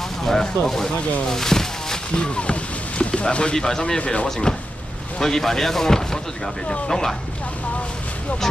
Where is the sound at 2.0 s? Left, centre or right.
Left.